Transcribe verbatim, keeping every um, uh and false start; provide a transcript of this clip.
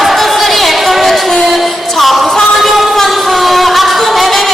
마스터 쓰리 앱솔루트 정선용 선수 아톰.